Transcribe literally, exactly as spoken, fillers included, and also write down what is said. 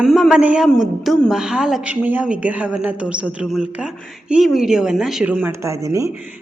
ನಮ್ಮ ಮನೆಯ ಮುದ್ದು ಮಹಾಲಕ್ಷ್ಮಿಯ ವಿಗ್ರಹವನ್ನು ತೋರಿಸೋದ್ರ ಮೂಲಕ ಈ ವಿಡಿಯೋವನ್ನು ಶುರು ಮಾಡ್ತಾ ಇದ್ದೀನಿ.